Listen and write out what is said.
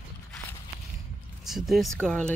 So this garlic.